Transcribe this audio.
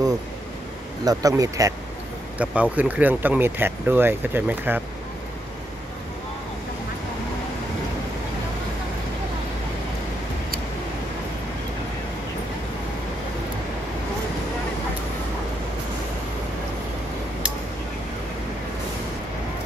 ก เราต้องมี tag กระเป๋าขึ้นเครื่องต้องมี tag ด้วยเข้าใจไหมครับ